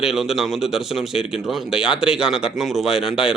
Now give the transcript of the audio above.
வந்து நாம் வந்து தரிசனம் செய்கின்றோம். இந்த யாத்திரைக்கான கட்டணம் ரூபாய் 2000.